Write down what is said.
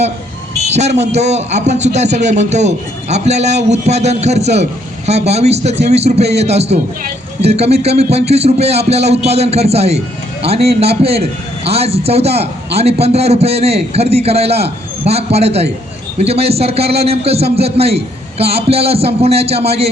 शहर म्हणतो, आपण सुद्धा सगळे म्हणतो, आपल्याला उत्पादन खर्च हा 22 ते 23 रुपये येत असतो, म्हणजे कमीत कमी 25 रुपये आपल्याला उत्पादन खर्च आहे आणि नाफेड आज 14 आणि 15 रुपयाने खरेदी करायला भाग पाडत आहे. म्हणजे सरकारला नेमकं समजत नाही का आपल्याला संपवण्याच्या मागे.